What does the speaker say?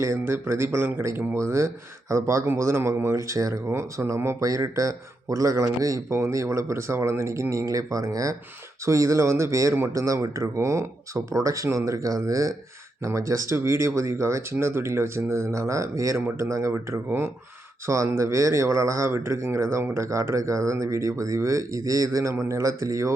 இருந்து பிரதிபலன் கிடைக்கும்போது அதை பார்க்கும்போது நமக்கு மகிழ்ச்சியாக இருக்கும். ஸோ நம்ம பயிரிட்ட உருளைக்கிழங்கு இப்போ வந்து எவ்வளோ பெருசாக வளர்ந்து நிற்கின்னு நீங்களே பாருங்கள். ஸோ இதில் வந்து வேர் மட்டும்தான் விட்டுருக்கும். ஸோ ப்ரொடக்ஷன் வந்திருக்காது. நம்ம ஜஸ்ட்டு வீடியோ பதிவுக்காக சின்ன தொட்டியில் வச்சுருந்ததுனால வேர் மட்டும்தாங்க விட்டுருக்கும். ஸோ அந்த வேர் எவ்வளோ அழகாக விட்டுருக்குங்கிறத உங்கள்கிட்ட காட்டுறதுக்காக தான் இந்த வீடியோ பதிவு. இதே இது நம்ம நிலத்துலேயோ.